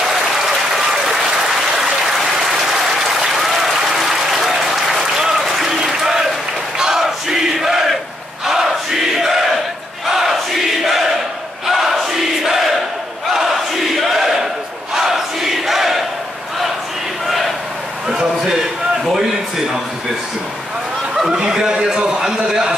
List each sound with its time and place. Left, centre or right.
0.0 s applause: centre
6.8 s crowd: centre
10.0 s battle cry: centre
11.6 s crowd: centre
13.9 s battle cry: centre
15.0 s crowd: centre
18.1 s a sound: centre
21.3 s a sound: centre